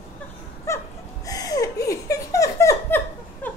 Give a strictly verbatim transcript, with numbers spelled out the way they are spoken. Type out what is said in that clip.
ये क्या?